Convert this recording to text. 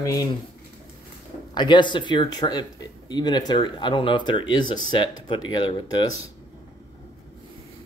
I mean, I guess if you're, even if there, I don't know if there is a set to put together with this.